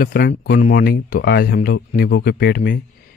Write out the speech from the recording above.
Hello friend, good morning. तो आज हम लोग नींबू के पेड़ में